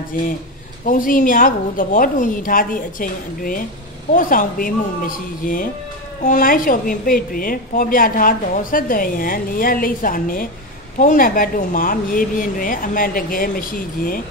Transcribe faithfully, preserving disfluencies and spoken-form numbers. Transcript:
ခြင်း၊ ကုန်စည်များကို သဘောတူညီထားသည့်အချိန်အတွင်း ပို့ဆောင်ပေးမှုမရှိခြင်း၊ online shopping page တွင် ဖော်ပြထားသော ဆက်သွယ်ရန်နေရပ်လိပ်စာနှင့် ဖုန်းနံပါတ်တို့မှာ မြေပြင်တွင် အမှန်တကယ်မရှိခြင်း။